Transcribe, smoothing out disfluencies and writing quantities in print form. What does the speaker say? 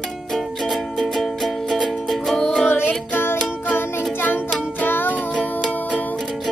Kulit keling koneng cangkang cau.